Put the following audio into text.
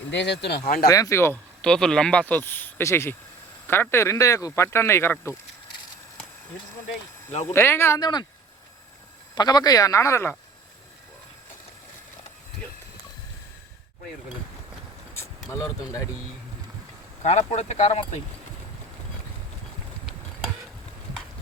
వేసేస్తున్నా. Friends ego తోసులు లంబా those వేసేసి correct రెండయ్యకు పట్టన్నాయి correct. ఏం కాదు, అంతే ఉండండి. పక్క పక్క నానాలు అట్లా. మళ్ళీ డాడీ. కారపొడి అయితే కారం వస్తాయి.